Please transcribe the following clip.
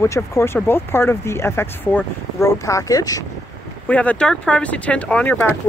Which of course are both part of the FX4 road package. We have a dark privacy tint on your back